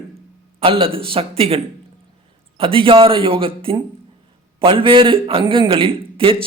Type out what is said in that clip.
அல்லது சக்திகள் அதிகார யோகத்தின் பல்வேறு அங்கங்களில் தேர்ச்சி.